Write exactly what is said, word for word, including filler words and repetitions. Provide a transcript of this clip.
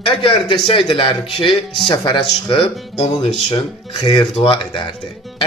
Əgər desəydilər ki, səfərə çıxıb, onun üçün xeyir-dua edərdi.